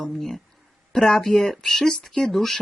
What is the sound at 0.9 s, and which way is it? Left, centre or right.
Speech, centre.